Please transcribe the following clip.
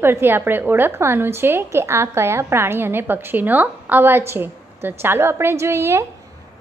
પરથી આપણે ઓળખવાનું છે કે આ કયા પ્રાણી અને પક્ષીનો અવાજ છે. તો ચાલો આપણે જોઈએ.